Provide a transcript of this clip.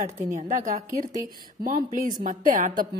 ಮಾತಾಡ್ತೀನಿ ಅಂದಾಗ ಕೀರ್ತಿ, ma'am please ಮತ್ತೆ ಆ ತಪ್ಪು.